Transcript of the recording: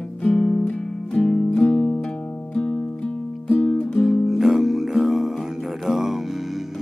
Dum, dum, da, dum.